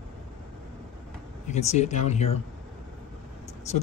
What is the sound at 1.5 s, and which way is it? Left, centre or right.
Speech, centre.